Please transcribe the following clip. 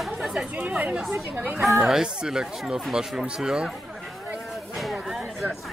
Nice selection of mushrooms here.